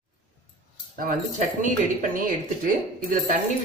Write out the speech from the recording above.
நான் வந்து சட்னி ரெடி பண்ணி எடுத்துட்டு இதில் தண்ணி